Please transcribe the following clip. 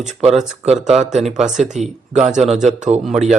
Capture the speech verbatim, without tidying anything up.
પૂછપરછ કરતા તેની પાસેથી ગાંજાનો જથ્થો મળી.